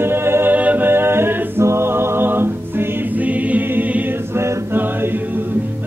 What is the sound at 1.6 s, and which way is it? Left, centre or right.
Music, right.